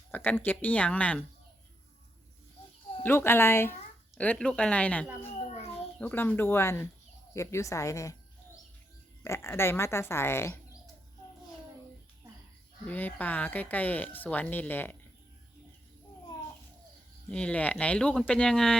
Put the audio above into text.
ประกันเก็บอีหยังนั่น ลูกอะไร เอิร์ธลูกอะไรน่ะ ลำดวน ลูกลำดวน เก็บอยู่สายเนี่ยได้มาตาสาย อยู่ในป่าใกล้ๆสวนนี่แหละ นี่แหละ ไหนลูกมันเป็นยังไง